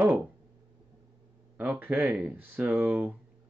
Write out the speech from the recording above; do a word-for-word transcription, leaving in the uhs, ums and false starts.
Oh, okay. So.